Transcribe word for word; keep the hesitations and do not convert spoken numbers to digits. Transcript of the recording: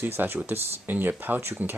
Sachet. With this in your pouch, you can carry.